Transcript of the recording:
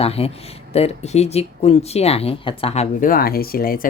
आहे. तर ही जी कुंची आहे ह्याचा हा व्हिडिओ आहे, शिलाईचा.